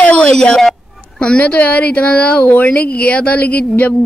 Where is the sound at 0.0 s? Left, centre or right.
Left.